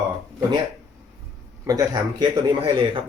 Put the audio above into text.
ตัวเนี้ย มันจะแถมเคสตัวนี้มาให้เลยครับ